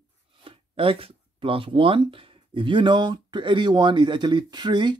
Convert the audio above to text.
X plus 1. If you know 81 is actually 3.